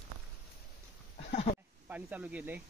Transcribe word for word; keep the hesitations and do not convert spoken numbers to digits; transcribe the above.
पाणी चालू केलंय.